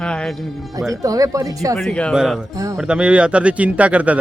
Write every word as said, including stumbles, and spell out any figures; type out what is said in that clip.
હજી તો હવે પરીક્ષા છે. બરાબર. પણ તમે એવી અત્યારથી ચિંતા કરતા હતા.